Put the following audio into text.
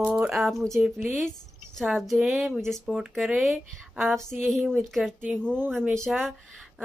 और आप मुझे प्लीज़ साथ दें, मुझे सपोर्ट करें। आपसे यही उम्मीद करती हूँ हमेशा।